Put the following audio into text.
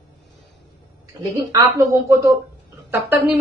लेकिन आप लोगों को तो तब तक नहीं।